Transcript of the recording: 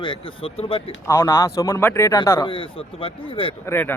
సొత్తును బట్టి. అవునా, సొమ్ముని బట్టి రేట్ అంటారు. సొత్తు బట్టి రేటు. రేట్.